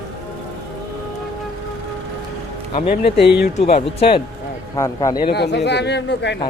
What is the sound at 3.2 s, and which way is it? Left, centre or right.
Speech, left.